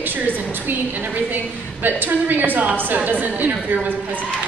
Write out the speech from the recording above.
Pictures and tweet and everything, but turn the ringers off so it doesn't interfere with presentation.